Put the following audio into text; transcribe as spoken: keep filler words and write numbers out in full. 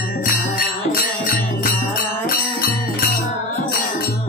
Narayan Narayan.